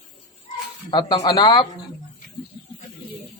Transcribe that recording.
At ng Anak.